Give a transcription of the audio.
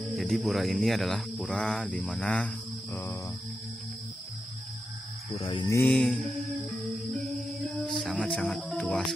Jadi pura ini adalah pura di mana pura ini sangat-sangat tua.